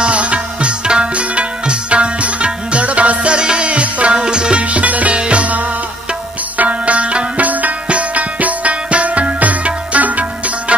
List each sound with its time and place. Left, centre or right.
0.0 s music: right
6.6 s music: right